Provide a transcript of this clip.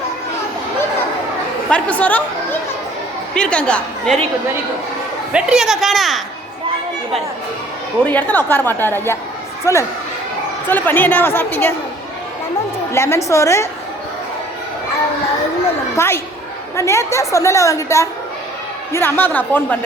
பருப்பு சோறும் பீர்க்கங்காய். Very good, very good. வெற்றி எங்க காணா? இங்க பாரு, ஒரு இடத்துல உட்கார மாட்டார் ஐயா. சொல்லு சொல்லுப்பா, நீ என்ன சாப்பிட்டீங்க? லெமன் சோறு, காய். நான் நேற்றே சொல்லலை உங்ககிட்ட. இரு, அம்மாவுக்கு நான் ஃபோன் பண்ணுறேன்.